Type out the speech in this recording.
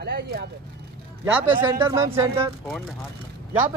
यहाँ पे centre ma'am, centre. Phone में हाथ। यहाँ पे।